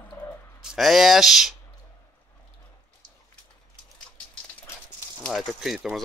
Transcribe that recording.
Helyes! Várjátok, kinyitom az